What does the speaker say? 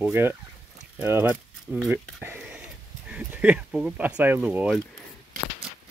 Pouco ela vai. Daqui a pouco passar ela no óleo.